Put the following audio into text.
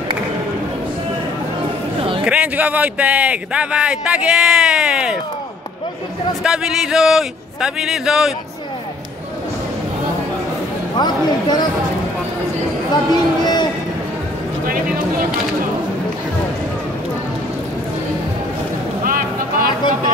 Kręć go, Wojtek! Dawaj, tak jest! Stabilizuj! Stabilizuj! Ładnie, teraz stabilnie. 4 minuty do końca. Tak,